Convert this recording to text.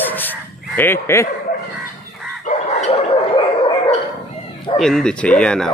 എന്ത് ചെയ്യാനാ?